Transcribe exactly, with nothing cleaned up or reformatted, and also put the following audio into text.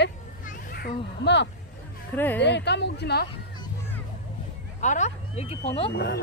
어. 엄마. 그래. 내일 까먹지 마. 알아? 여기 번호?